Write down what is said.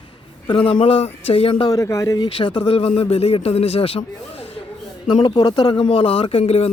പിന്നെ നമ്മൾ ചെയ്യേണ്ട ഒരു കാര്യം, ഈ ക്ഷേത്രത്തിൽ വന്ന് ബലിയിട്ടതിന് ശേഷം നമ്മൾ പുറത്തിറങ്ങുമ്പോൾ ആർക്കെങ്കിലും